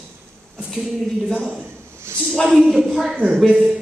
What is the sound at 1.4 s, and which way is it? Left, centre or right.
A man's voice, centre.